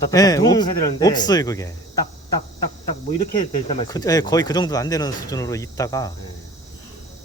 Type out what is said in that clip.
예, 둥 해야 되는데 없어요 그게. 딱 딱 딱 딱 뭐 이렇게 돼 있단 말씀이시죠? 예, 거의 그 정도 안 되는 수준으로 있다가 네.